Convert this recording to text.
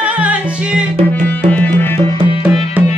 شي.